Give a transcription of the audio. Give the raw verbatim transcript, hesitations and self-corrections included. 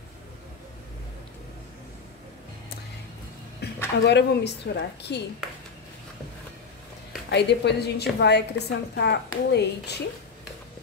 Agora eu vou misturar aqui. Aí depois a gente vai acrescentar o leite.